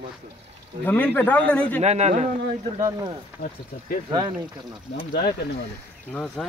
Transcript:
जमीन पे डाल देना नीचे। ना ना ना ना, इधर डालना है। अच्छा, फिर ज़ाया नहीं करना। हम ज़ाया करने वाले। ना ज़ाया।